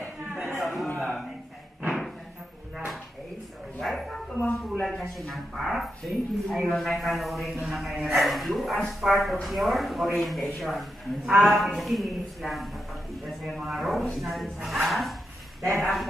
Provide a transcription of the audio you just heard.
Sa Pulag. Sa Pulag. Okay, so welcome to Mount Pulag National Park. Thank you. Ayun, may panoorin muna kayo ng video as part of your orientation. 15 minutes lang, papakita sa mga rules natin sa taas. Then after